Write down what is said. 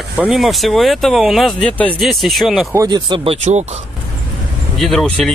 Помимо всего этого, у нас где-то здесь еще находится бачок гидроусилителя.